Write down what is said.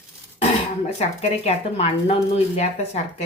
ശർക്കരയ്ക്കകത്ത് മണ്ണൊന്നും ഇല്ലാത്ത ശർക്കര.